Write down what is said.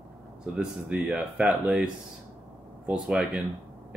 So this is the Fatlace Volkswagen.